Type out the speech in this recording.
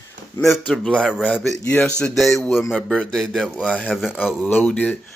Mr. Blackrabbit. Yesterday was my birthday that I haven't uploaded.